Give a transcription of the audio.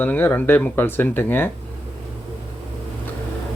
2.75 சென்ட்டுங்க.